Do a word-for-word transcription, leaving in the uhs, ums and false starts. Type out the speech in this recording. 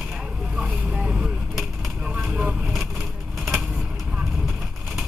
We've got in um, the, the landlord came.